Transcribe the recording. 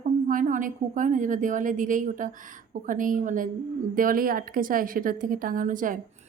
হয় না, অনেক হুক হয় না, যেটা দেওয়ালে দিলেই ওটা ওখানেই মানে দেওয়ালেই আটকে যায়, সেটার থেকে টাঙানো যায়।